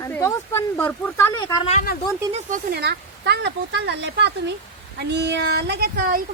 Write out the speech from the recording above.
आणि पाऊस पण भरपूर चालू आहे, कारण आम्हाला 2-3 दिवस पासून आहे ना चांगला पाऊस चालू झालाय. पहा तुम्ही. आणि लगेच इकडून.